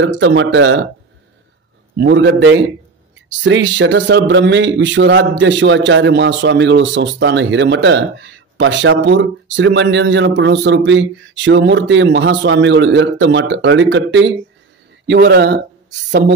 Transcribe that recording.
ವಿರಕ್ತಮಠ ಮೂರ್ಗದ್ದೆ, ಶ್ರೀ ಶಟಸ್ಥಳ ಬ್ರಹ್ಮಿ ವಿಶ್ವರಾಧ್ಯ ಶಿವಾಚಾರ್ಯ ಮಹಾಸ್ವಾಮಿಗಳು ಸಂಸ್ಥಾನ ಹಿರೇಮಠ ಪಾಶಾಪುರ್, ಶ್ರೀ ಮಂಜನ ಪ್ರಣವಸ್ವರೂಪಿ ಶಿವಮೂರ್ತಿ ಮಹಾಸ್ವಾಮಿಗಳು ವಿರಕ್ತಮಠ ಅರಳಿಕಟ್ಟಿ ಇವರ ಸಮ್ಮುಖ.